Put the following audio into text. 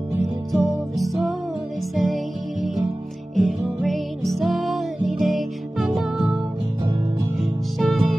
When it's over, so they say, it'll rain a sunny day. I know, shining.